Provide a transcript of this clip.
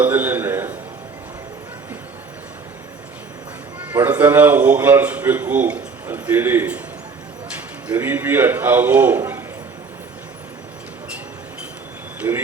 ಕಾಲದಲ್ಲೇನೆ ಬಡತನ ಹೋಗ್ಲಾಡಿಸ್ಬೇಕು ಅಂತೇಳಿ ಗರೀಬಿ ಹಠಾವೋ.